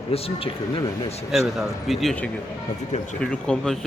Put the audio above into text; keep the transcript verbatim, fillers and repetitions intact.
Resim çekiyorsun değil mi? Neyse. Evet abi, video çekiyor. Ha, video çekiyor. Çocuk kompozisyon.